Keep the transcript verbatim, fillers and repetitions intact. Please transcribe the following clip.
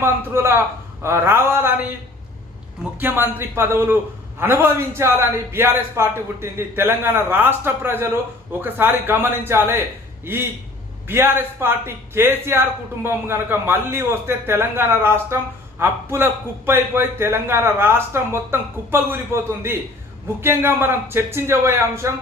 ముఖ్యమంత్రుల ఆ, రావాలని, ముఖ్యమంత్రి పదవులు అనుభవించాలని బీఆర్ఎస్ పార్టీ పుట్టింది. తెలంగాణ రాష్ట్ర ప్రజలు ఒకసారి గమనించాలి. ఈ బీఆర్ఎస్ పార్టీ కేసీఆర్ కుటుంబం కనుక మళ్ళీ వస్తే తెలంగాణ రాష్ట్రం అప్పుల కుప్పైపోయి తెలంగాణ రాష్ట్రం మొత్తం కుప్పగూలిపోతుంది. ముఖ్యంగా మనం చర్చించబోయే అంశం.